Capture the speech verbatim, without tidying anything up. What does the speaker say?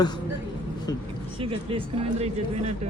గట్ల వేసుకుని ఇజ్జత్ పోయినట్టు.